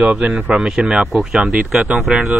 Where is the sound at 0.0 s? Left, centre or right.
Centre.